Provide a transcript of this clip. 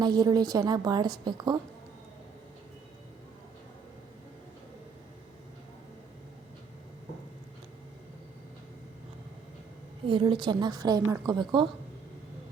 ಈರುಳ್ಳಿ ಚೆನ್ನಾಗಿ ಬಾಡಿಸ್ಬೇಕು. ಈರುಳ್ಳಿ ಚೆನ್ನಾಗಿ ಫ್ರೈ ಮಾಡ್ಕೋಬೇಕು.